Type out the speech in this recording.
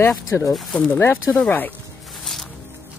From the left to the right.